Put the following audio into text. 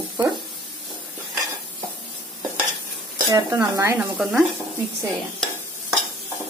ഉപ്പ് ചേർത്ത് നന്നായി നമുക്കൊന്ന് മിക്സ് ചെയ്യാം.